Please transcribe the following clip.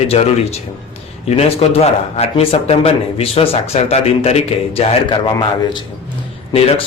જરૂરી છે. યુનેસ્કો દ્વારા 8મી સપ્ટેમ્બરને વિશ્વ સાક્ષરતા દિન તરીકે જાહેર કરવામાં આવ્યો છે. નિરક્ષ.